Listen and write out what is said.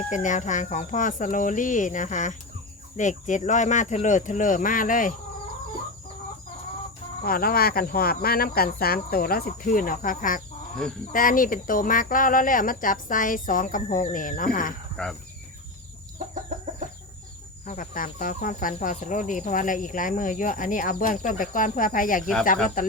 เป็นแนวทางของพ่อสโลลี่นะคะ เลข700มาเทเลอเทเลอมาเลย พ่อแล้วว่ากันหอบมาน้ำกันสามตัวแล้วสิทื่นเอาคักๆแต่อันนี้เป็นตัวมากเล่าแล้วแล้วมาจับใส่2กับ6เนี่ยเนาะค่ะ ครับ เข้ากับตามต่อความฝันพอสโลดีเพราะว่าอะไรอีกหลายมือเยอะอันนี้เอาเบื้องต้นไปก่อนเพื่อใครอยากหยิบจับลอตเตอ